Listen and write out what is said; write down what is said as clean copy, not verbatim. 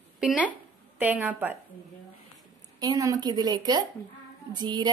പിന്നെ തേങ്ങാപ്പാൽ. ഇനി നമുക്കിതിലേക്ക് ജീരകം.